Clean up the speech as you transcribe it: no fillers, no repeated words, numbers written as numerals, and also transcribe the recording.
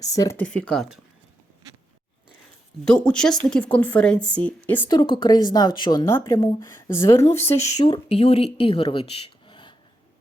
Сертифікат. До учасників конференції історико-краєзнавчого напряму звернувся Щур Юрій Ігорович.